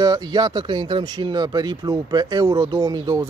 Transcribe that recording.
Iată că intrăm și în periplu pe Euro 2020.